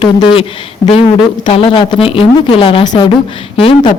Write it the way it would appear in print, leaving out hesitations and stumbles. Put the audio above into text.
దేవుడు తలరాతని ఎందుకు ఇలా రాశాడు? ఏం తప్పు?